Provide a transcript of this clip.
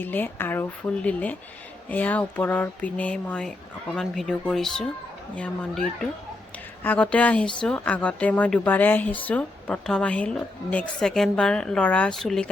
দিলে আৰু ফুল দিলে। এয়া ওপৰৰ পিনে মই অকণমান ভিডিঅ' কৰিছোঁ। এয়া মন্দিৰটো আগতে আহিছোঁ, আগতে মই দুবাৰে আহিছোঁ। প্ৰথম আহিলোঁ, নেক্সট ছেকেণ্ডবাৰ ল'ৰা চুলি।